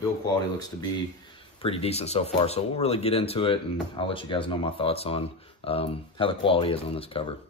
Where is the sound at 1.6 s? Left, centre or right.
Centre.